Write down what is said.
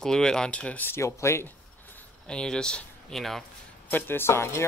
Glue it onto a steel plate, and you just, put this on here.